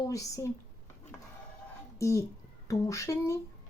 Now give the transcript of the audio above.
Соусі і тушені.